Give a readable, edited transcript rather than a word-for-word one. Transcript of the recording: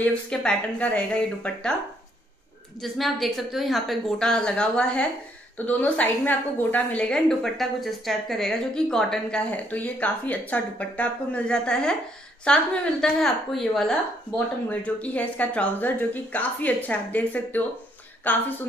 Waves के pattern का रहेगा ये दुपट्टा, जिसमें आप देख सकते हो यहाँ पे गोटा लगा हुआ है। तो दोनों साइड में आपको गोटा मिलेगा एंड दुपट्टा कुछ इस टाइप का रहेगा जो कि कॉटन का है। तो ये काफी अच्छा दुपट्टा आपको मिल जाता है। साथ में मिलता है आपको ये वाला बॉटम वेयर जो कि है इसका ट्राउजर, जो कि काफी अच्छा है, आप देख सकते हो काफी सुंदर।